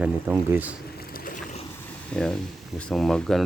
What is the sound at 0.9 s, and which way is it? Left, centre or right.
Vehicle, left.